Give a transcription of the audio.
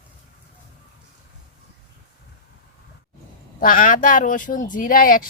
তো আদা রসুন জিরা।